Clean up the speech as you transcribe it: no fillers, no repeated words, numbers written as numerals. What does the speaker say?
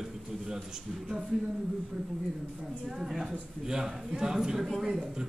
Kako je drugače zaštudiral. Ta film je bil prepovedan v Franciji, to je francoski film. Ja, ta bil film prepovedan.